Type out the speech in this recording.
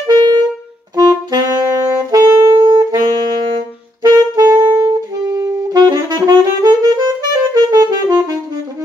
(no speech)